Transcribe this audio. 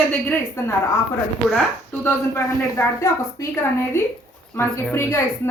దగ్గర ఇస్తున్నారు ఆఫర్. అది కూడా 2500 దాటితే ఒక స్పీకర్ అనేది మనకి ఫ్రీగా ఇస్తున్నారు.